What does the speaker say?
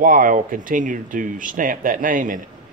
While continued to stamp that name in it.